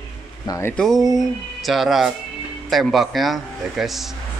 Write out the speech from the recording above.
Nah, itu jarak tembaknya ya guys.